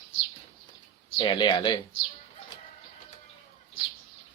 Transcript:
แอแหล่เลย